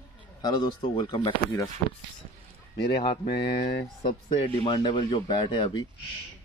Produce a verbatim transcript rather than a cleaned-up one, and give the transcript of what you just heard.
Hello दोस्तों, welcome back to Meera Sports. मेरे हाथ में सबसे डिमांडेबल जो बैट है अभी।